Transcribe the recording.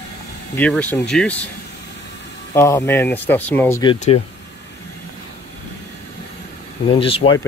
Give her some juice. Oh man, this stuff smells good too. And then just wipe